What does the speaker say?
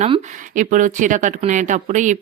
ఇప్పుడు చీర కట్టుకునేటప్పుడు ఈ